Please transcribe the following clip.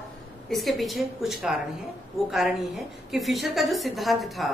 इसके पीछे कुछ कारण हैं। वो कारण ये है कि फिशर का जो सिद्धांत था